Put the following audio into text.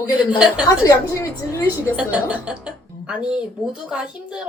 보게 된다면 아주 양심이 찔리시겠어요? 아니, 모두가 힘들어.